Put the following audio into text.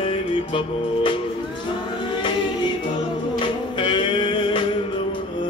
Tiny bubble, tiny bubble, and the